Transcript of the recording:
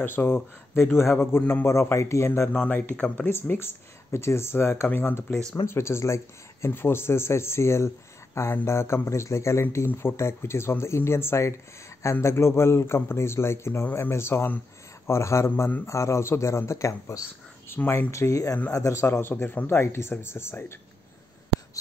So they do have a good number of IT and the non-IT companies mix, which is coming on the placements, which is like Infosys, HCL, and companies like L&T Infotech, which is from the Indian side, and the global companies like Amazon or Harman are also there on the campus. So Mindtree and others are also there from the IT services side.